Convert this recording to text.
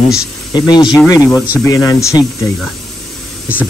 It means you really want to be an antique dealer. It's the